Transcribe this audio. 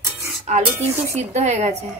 আলু কিন্তু সিদ্ধ হয়ে গেছে।